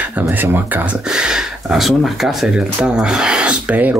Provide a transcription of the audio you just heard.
Vabbè, siamo a casa. Sono a casa in realtà, spero.